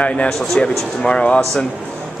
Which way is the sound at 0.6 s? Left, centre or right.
Left.